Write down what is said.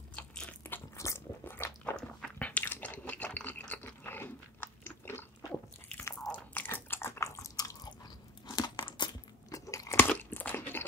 (no speech)